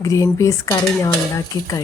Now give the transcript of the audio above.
Green peas കറി ഞാൻ ഉണ്ടാക്കി.